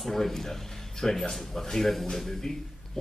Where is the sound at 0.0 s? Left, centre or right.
Centre.